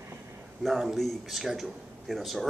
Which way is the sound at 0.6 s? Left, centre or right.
Centre.